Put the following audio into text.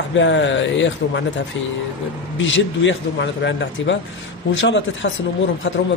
ياخذوا معناتها في بجد وياخذوا معناتها بعين الاعتبار، وان شاء الله تتحسن أمورهم خاطر هما.